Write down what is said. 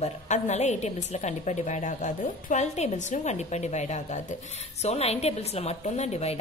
அதனால 8 டேபிள்ஸில் கண்டிப்பாக டிவைட் ஆகாது. 12 டேபிள்ஸ்லையும் கண்டிப்பாக டிவைட் ஆகாது. ஸோ 9 டேபிள்ஸில் மட்டும்தான் டிவைட்.